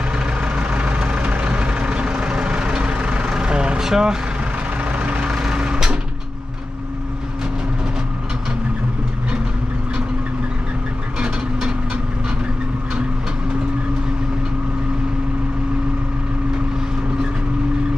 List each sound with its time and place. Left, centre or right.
0.4 s vehicle: right
3.8 s speech: centre
4.9 s vehicle: right
5.2 s vehicle: centre